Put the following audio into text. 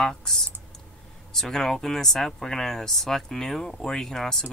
Box. So we're going to open this up. We're going to select new, or you can also